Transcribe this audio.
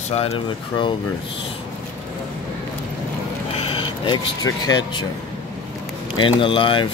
Side of the Kroger's. Extra ketchup in the live.